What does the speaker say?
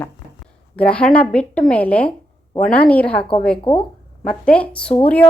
ಗ್ರಹಣ ಬಿಟ್ಟ ಮೇಲೆ ಒಣ ನೀರು ಹಾಕೋಬೇಕು. ಮತ್ತು ಸೂರ್ಯ.